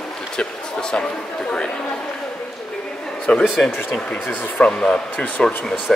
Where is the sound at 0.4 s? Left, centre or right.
Centre.